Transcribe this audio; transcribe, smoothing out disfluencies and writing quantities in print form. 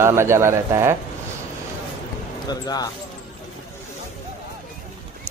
आना जाना रहता है। दरगाह।